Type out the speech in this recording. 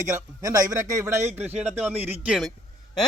എന്താ ഇവരൊക്കെ ഇവിടെ ഈ കൃഷിയിടത്തിൽ വന്ന് ഇരിക്കുകയാണ്.